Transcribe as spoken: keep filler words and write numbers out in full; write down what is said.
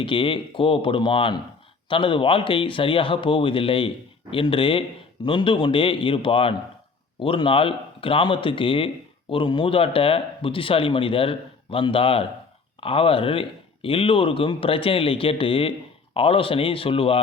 கோவப்படுவான். தனது வாழ்க்கை சரியாக போவதில்லை என்று நொந்து கொண்டே இருப்பான். ஒரு நாள் கிராமத்துக்கு ஒரு மூதாட்ட புத்திசாலி மனிதர் வந்தார். அவர் எல்லோருக்கும் பிரச்சனைகளை கேட்டு ஆலோசனை சொல்லுவார்.